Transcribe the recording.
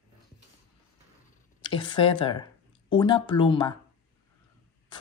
A feather, una pluma.